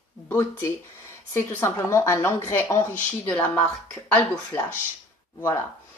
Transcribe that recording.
Beauté. C'est tout simplement un engrais enrichi de la marque Algoflash. Voilà.